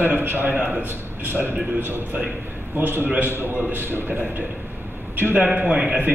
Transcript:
Of China that's decided to do its own thing, most of the rest of the world is still connected. To that point, I think.